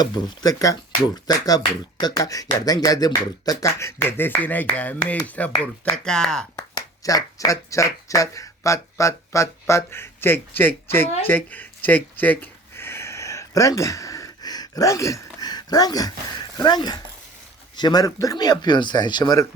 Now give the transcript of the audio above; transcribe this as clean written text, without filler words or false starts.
Burtaka, burtaka, burtaka. Yerden geldim burtaka. Dedesine gelmiş de burtaka. Çat çat çat çat. Pat pat pat pat. Çek çek çek çek. Çek çek. Ranga. Ranga. Ranga. Ranga. Şımarıklık mı yapıyorsun sen? Şımarıklık.